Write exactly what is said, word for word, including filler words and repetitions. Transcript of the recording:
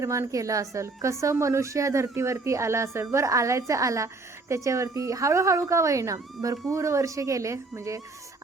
निर्माण केलं असेल, कसं मनुष्य या धर्तीवरती आला असेल. बरं, आलायचं आला, त्याच्यावरती हळूहळू का होईना भरपूर वर्ष गेले म्हणजे.